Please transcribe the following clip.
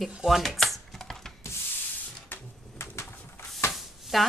Hier gar nichts. Dann